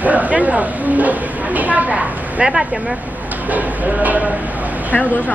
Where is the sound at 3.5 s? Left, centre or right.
Right.